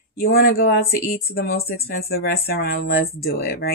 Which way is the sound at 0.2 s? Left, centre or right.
Left.